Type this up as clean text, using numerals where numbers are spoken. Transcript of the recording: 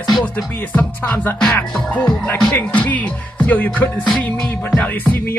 Supposed to be. Sometimes I act a fool like King T. Yo, you couldn't see me, but now you see me.